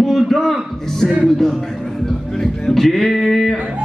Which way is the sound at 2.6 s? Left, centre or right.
Centre.